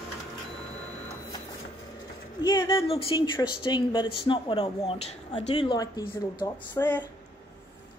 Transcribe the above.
Yeah, that looks interesting, but it's not what I want. I do like these little dots there.